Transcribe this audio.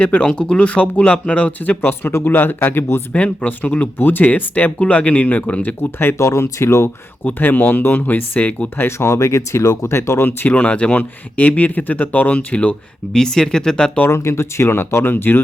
টাইপের অঙ্কগুলো সবগুলো আপনারা হচ্ছে যে প্রশ্নটাগুলো আগে বুঝবেন, প্রশ্নগুলো বুঝে স্টেপগুলো আগে নির্ণয় করেন যে কোথায় ত্বরণ ছিল, কোথায় মন্দন হয়েছে, কোথায় সমবেগে ছিল, কোথায় ত্বরণ ছিল না। যেমন এবি এর ক্ষেত্রে তার ত্বরণ ছিল, বিসি এর ক্ষেত্রে তার ত্বরণ কিন্তু ছিল না, ত্বরণ 0।